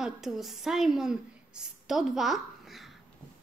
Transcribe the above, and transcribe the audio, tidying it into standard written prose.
Tu Simon 102.